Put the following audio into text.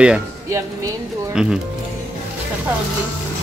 Yeah. You have the main door. So probably.